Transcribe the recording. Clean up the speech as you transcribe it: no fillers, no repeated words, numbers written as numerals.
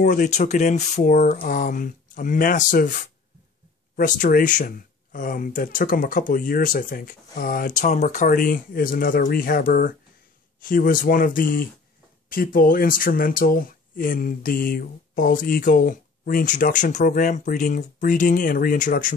They took it in for a massive restoration that took them a couple of years, I think. Tom Riccardi is another rehabber. He was one of the people instrumental in the bald eagle reintroduction program, breeding and reintroduction.